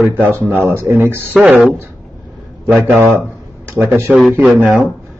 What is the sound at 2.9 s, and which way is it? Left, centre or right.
Speech, centre.